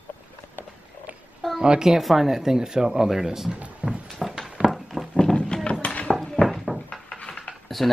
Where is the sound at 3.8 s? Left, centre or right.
Right.